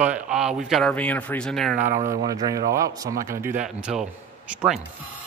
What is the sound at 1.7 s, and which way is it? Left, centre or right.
Speech, right.